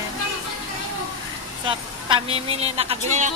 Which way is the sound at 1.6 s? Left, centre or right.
Centre.